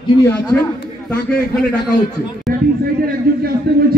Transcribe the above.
যিনি আছেন তাকে এখানে ডাকা হচ্ছে। ব্যাটিং সাইডের একজনকে আসতে বলছি।